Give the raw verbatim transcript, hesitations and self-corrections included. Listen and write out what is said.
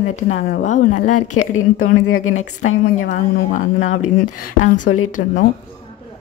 வந்துட்டு நாங்கள் வாவ் நல்லா இருக்கே அப்படின்னு தோணுது. Okay, next time இங்கே வாங்கணும் வாங்கினா அப்படின்னு நாங்கள் சொல்லிகிட்டு இருந்தோம்.